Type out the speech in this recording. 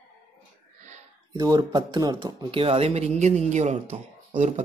இது ஒரு 10ன்னு அர்த்தம். ஓகேவா? அதேமாதிரி இங்கேருந்து இங்கே எவ்வளோ அர்த்தம்? அது ஒரு 10.